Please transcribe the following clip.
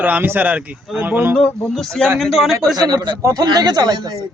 আমি স্যার আর কি। তবে বন্ধু সিয়াম কিন্তু অনেক পরিশ্রম করতেছে, প্রথম থেকে চালাইতেছে।